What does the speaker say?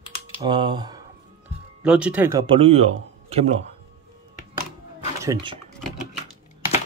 Logitech Brio camera change.